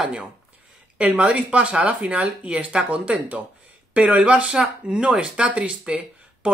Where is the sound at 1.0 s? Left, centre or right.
Right.